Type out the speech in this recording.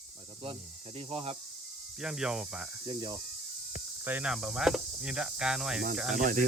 ไปครับต้นแค่นี้พอครับ เพียงเดียวปะ เพียงเดียว ใส่น้ำประมาณนี่ละกาหน่อย ประมาณ กา กาน้อยที่